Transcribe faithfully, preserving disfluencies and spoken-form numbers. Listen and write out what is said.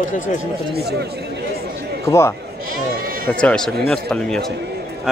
ثلاثة وعشرين قل مئتين. كبار. ثلاثة وعشرين ألف قل مئتين.